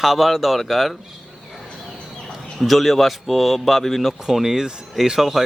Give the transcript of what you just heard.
খাবার দরকার, জলীয় বাষ্প বা বিভিন্ন খনিজ এইসব।